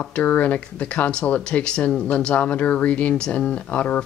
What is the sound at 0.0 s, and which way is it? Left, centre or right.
Speech, centre.